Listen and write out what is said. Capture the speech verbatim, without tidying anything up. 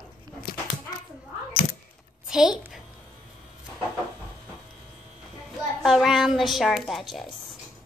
Tape around the sharp edges.